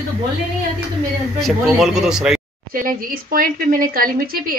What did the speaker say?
तो बोलने नहीं आती तो मेरे हस्बैंड बोल कोमल को तो सराई। चलें जी, इस पॉइंट पे मैंने काली मिर्चें भी।